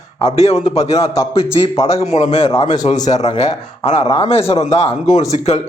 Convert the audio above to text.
அப்படியே வந்து பார்த்தீங்கன்னா தப்பிச்சு படகு மூலமே ராமேஸ்வரம் சேர்றாங்க. ஆனால் ராமேஸ்வரம் தான் அங்கே ஒரு சிக்கல்.